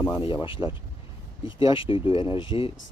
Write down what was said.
Zamanı yavaşlar. İhtiyaç duyduğu enerji.